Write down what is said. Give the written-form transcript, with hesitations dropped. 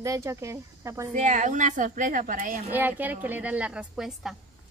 De hecho que se pone sea una sorpresa para ella. Ella quiere que le den la respuesta.